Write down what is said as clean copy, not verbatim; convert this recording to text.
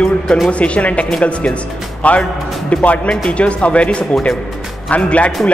Conversation and technical skills. Our department teachers are very supportive. I'm glad to